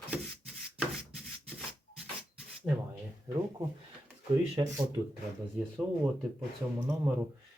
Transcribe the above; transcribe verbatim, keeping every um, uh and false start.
Немає руху. Скоріше, отут треба з'ясовувати по цьому номеру.